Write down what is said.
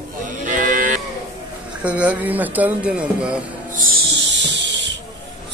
Qaqa, qiymətlərini denən bə.